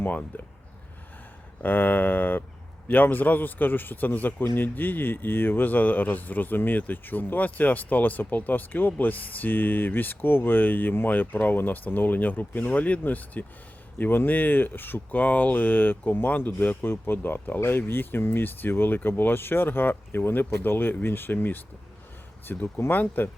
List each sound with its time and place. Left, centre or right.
0.0 s speech: left
1.6 s speech: left